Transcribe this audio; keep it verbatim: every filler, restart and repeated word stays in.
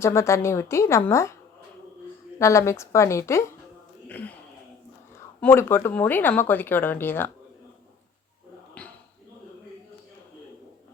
கொஞ்சமாக தண்ணி ஊற்றி நம்ம நல்லா மிக்ஸ் பண்ணிவிட்டு மூடி போட்டு மூடி நம்ம கொதிக்க விட வேண்டியதுதான்.